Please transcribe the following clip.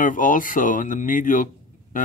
Nerve also on the medial.